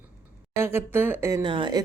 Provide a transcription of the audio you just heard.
അകത്ത് എന്നാ.